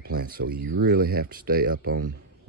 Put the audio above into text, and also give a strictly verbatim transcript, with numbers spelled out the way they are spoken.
Plants, so you really have to stay up on